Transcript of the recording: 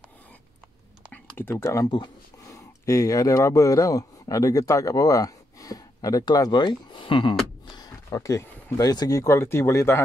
Kita buka lampu. Eh, ada rubber tau. Ada getah kat bawah. Ada kelas, boy. Okey, dari segi kualiti boleh tahan.